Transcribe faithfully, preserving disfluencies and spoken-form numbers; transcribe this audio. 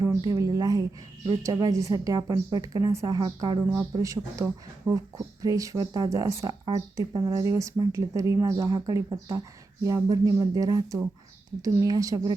भरून ठेवलेला आहे. रोजच्या भाजीसाठी आपण पटकन असा हा काढून वापरू शकतो व खूप फ्रेश व ताजा असा आठ ते पंधरा दिवस म्हटलं तरी माझा हा कढीपत्ता या बरणीमध्ये राहतो. तर तुम्ही अशा प्रकारे.